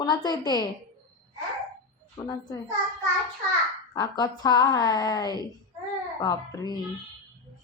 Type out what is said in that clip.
कोणाचं आहे ते? कोणाचं आहे? काकाचा आहे. बापरे.